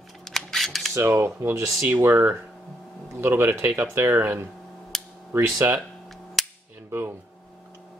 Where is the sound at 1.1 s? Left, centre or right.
Right.